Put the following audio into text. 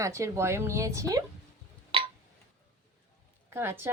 কাঁচের বয়ম নিয়েছি, কাঁচা।